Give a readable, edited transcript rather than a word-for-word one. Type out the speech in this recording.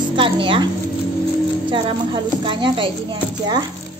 Kan ya, cara menghaluskannya kayak gini aja.